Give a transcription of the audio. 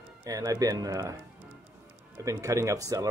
And I've been cutting up celery.